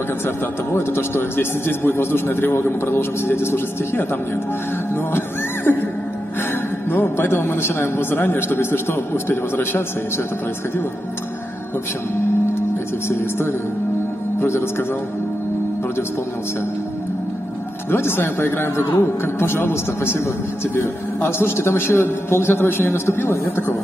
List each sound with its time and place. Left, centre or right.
0.7 s a man's voice: left
4.9 s music: left
6.9 s a man's voice: left
13.1 s a man's voice: left
17.9 s a man's voice: left